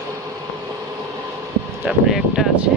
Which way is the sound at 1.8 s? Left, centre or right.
Centre.